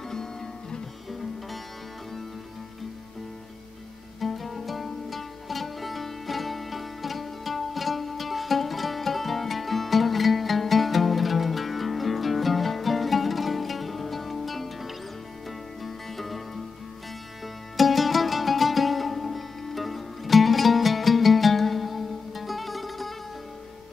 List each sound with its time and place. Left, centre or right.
0.1 s music: centre
4.2 s music: centre
17.7 s music: centre